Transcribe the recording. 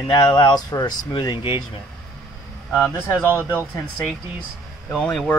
And that allows for a smooth engagement. This has all the built-in safeties. It only works.